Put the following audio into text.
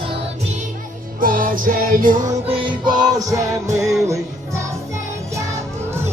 Боже любий, Боже милий. За все дякую.